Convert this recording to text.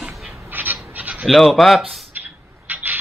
Hello, Paps.